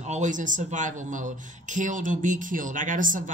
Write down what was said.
Always in survival mode. Killed or be killed. I got to survive.